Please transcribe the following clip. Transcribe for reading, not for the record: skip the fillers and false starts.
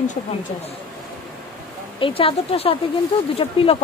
350। এই চাদরটার সাথে কিন্তু দুটো পিলো।